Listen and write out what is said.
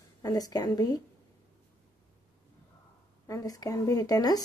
And this can be written as